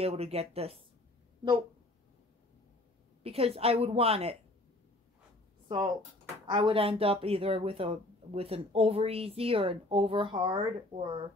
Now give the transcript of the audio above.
Able to get this. Nope. Because I would want it. So I would end up either with an over easy or an over hard or.